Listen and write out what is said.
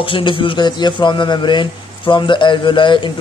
Oxygen diffuse कर जाती है from the membrane, from the alveoli into।